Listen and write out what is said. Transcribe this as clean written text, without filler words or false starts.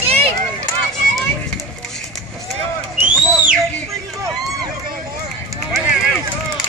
Come on, Ricky.